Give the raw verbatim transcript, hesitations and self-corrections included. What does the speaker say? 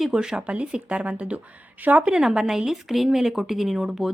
Gold ಶಾಪಲ್ಲಿ ಸಿಗ್ತಾ ಇರುವಂಥದ್ದು. ಶಾಪಿನ ನಂಬರ್ನ ಇಲ್ಲಿ ಸ್ಕ್ರೀನ್ ಮೇಲೆ ಕೊಟ್ಟಿದ್ದೀನಿ, ನೋಡ್ಬೋದು.